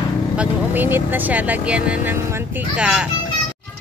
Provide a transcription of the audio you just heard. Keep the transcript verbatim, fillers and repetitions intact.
Pag uminit na siya, lagyan na ng mantika.